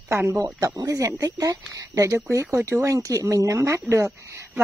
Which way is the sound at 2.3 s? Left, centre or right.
Right.